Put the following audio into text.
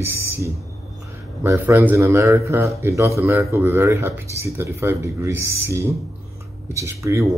C. My friends in America, in North America, will be very happy to see 35 degrees C, which is pretty warm.